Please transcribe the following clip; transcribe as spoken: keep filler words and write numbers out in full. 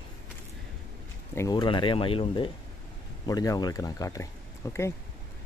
எங்கள் ஊரில் நிறையா மயில் உண்டு. முடிஞ்சால் உங்களுக்கு நான் காட்டுறேன். ஓகே.